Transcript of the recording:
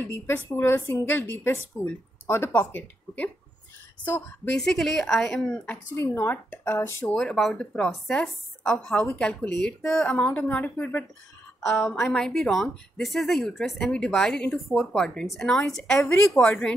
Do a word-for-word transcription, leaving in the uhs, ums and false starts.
Deepest pool or the single deepest pool or the pocket. Okay, so basically I am actually not uh, sure about the process of how we calculate the amount of amniotic fluid, but um, I might be wrong. This is the uterus and we divide it into four quadrants, and now it's every quadrant.